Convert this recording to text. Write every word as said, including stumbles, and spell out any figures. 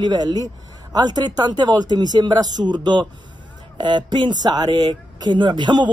Livelli, altrettante volte mi sembra assurdo eh, pensare che noi abbiamo